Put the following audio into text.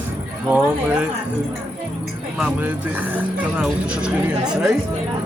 Bo my mamy tych kanałów troszeczkę więcej.